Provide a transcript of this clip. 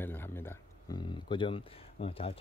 합니다. 그 점 잘.